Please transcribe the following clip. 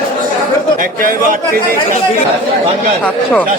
একটা হইব 8 কেজি। 700।